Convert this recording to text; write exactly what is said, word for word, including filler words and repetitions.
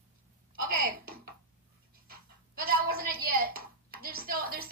Okay. But that wasn't it yet. There's still, there's